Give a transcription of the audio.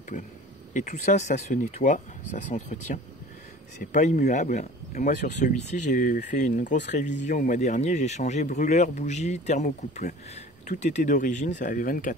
Et tout ça, ça se nettoie, ça s'entretient. C'est pas immuable. Moi, sur celui-ci, j'ai fait une grosse révision au mois dernier. J'ai changé brûleur, bougie, thermocouple. Tout était d'origine, ça avait 24